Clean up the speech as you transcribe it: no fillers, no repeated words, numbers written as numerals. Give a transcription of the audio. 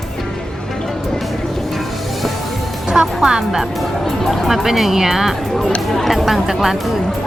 ชอบความแบบ มันเป็นอย่างเงี้ย แตกต่างจากร้านอื่น